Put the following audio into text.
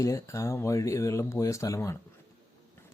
ആ വഴി വെള്ളം പോയ സ്ഥലമാണ്.